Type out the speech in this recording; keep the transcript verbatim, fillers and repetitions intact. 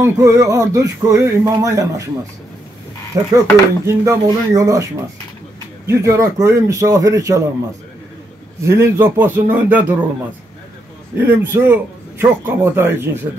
Köyü, Ardıç köyü imama yanaşmaz. Tepe köyün, Gindabol'un yolu aşmaz. Cicora köyü misafiri çalınmaz. Zilin sopasının önünde durulmaz. İlim su çok kabadayı cinsidir.